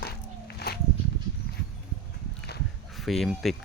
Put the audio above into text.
ฟิล์มติด